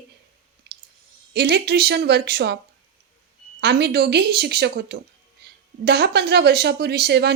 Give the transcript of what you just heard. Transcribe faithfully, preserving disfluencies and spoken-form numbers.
Electrician workshop. आम्ही दोघेही शिक्षक होतो. दहा पंधरा वर्षापूर्वी सेवा.